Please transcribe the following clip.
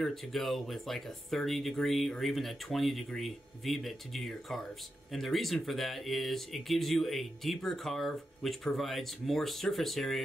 To go with like a 30 degree or even a 20 degree V-bit to do your carves. And the reason for that is it gives you a deeper carve, which provides more surface area.